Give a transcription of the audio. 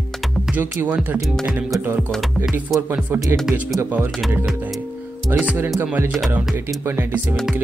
जो कि 113 Nm का टॉर्क और 84.48 bhp का पावर जनरेट करता है। और इस वेरिएंट का माइलेज अराउंड 18.97।